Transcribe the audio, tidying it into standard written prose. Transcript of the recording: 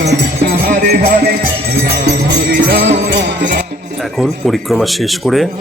এখন পরিক্রমা শেষ করে।